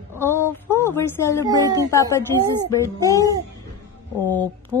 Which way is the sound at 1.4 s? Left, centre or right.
Centre.